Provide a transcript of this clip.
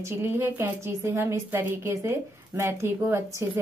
ली है। कैंची से हम इस तरीके से मेथी को अच्छे से।